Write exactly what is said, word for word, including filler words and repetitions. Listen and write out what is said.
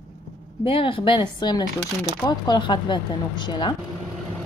בערך בין עשרים ל-שלושים דקות, כל אחת והתנור שלה.